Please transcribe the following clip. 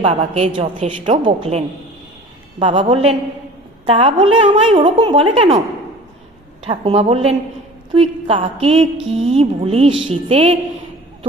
বাবাকে যথেষ্ট বকলেন। বাবা বললেন, তা বলে আমায় ওরকম বলে কেন? ঠাকুমা বললেন, তুই কাকে কি বলিস শীতে?